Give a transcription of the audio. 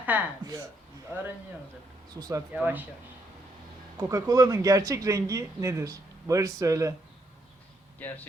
Diyor. Öğreniyorsunuz hep. Sus artık. Yavaş yavaş. Coca-Cola'nın gerçek rengi nedir? Barış söyle. Gerçek.